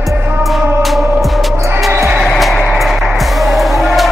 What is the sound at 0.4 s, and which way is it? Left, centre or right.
Music, centre.